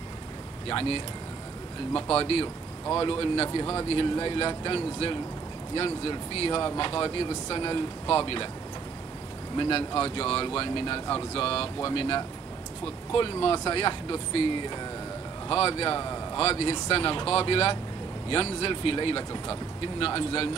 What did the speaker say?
يعني المقادير. قالوا إن في هذه الليلة ينزل فيها مقادير السنة القابلة من الآجال ومن الأرزاق ومن كل ما سيحدث في هذه السنة القابلة ينزل في ليلة القدر. إنا أنزلنا.